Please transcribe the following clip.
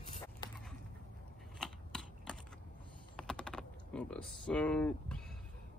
A little bit of soap.